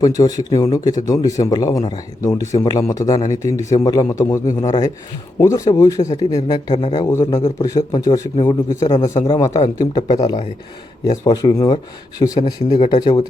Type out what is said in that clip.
पंचवार्षिक निवडणूक येत्या 2 डिसेंबरला होणार आहे. 2 डिसेंबरला मतदान आणि 3 डिसेंबरला मतमोजणी होणार आहे. ओझरच्या भविष्यासाठी निर्णायक ठरणाऱ्या ओझर नगर परिषद पंचवार्षिक निवडणुकीचा रणसंग्राम आता अंतिम टप्प्यात आला आहे. याच पार्श्वभूमीवर शिवसेना शिंदे गटाच्या वतीने.